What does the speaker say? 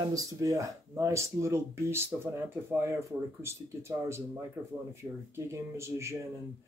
This to be a nice little beast of an amplifier for acoustic guitars and microphone if you're a gigging musician and